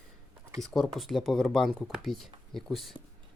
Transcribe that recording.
Якийсь корпус для повербанку купіть, якусь.